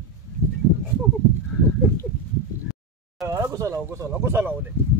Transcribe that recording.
Gosa lau, gosa lau, gosa lau le.